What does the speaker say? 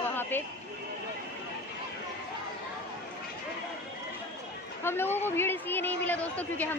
वहाँ पे। हम लोगों को भीड़ इसलिए नहीं मिला दोस्तों क्योंकि हम